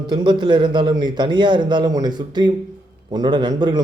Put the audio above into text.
துன்பத்தில் இருந்தாலும், நீ தனியாக இருந்தாலும் உன்னை சுற்றி உன்னோட நண்பர்களும்.